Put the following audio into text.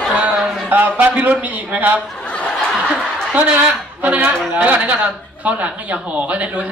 บ้านพี่รุ่นมีอีกไหมครับ โทษนะฮะโทษนะฮะเดี๋ยวก่อนเดี๋ยวก่อนเข้าหลังอย่าห่อก็ได้รู้.